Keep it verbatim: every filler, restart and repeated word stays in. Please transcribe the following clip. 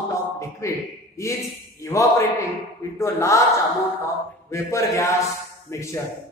Of liquid is evaporating into a large amount of vapor gas mixture.